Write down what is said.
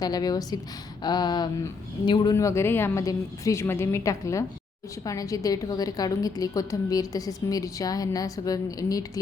त्याला व्यवस्थित निवडून वगैरे यामध्ये फ्रीजमध्ये मी टाकलं. पानाची देठ वगैरे काढून घेतली, कोथिंबीर तसेच मिरच्या ह्यांना सगळं नीट.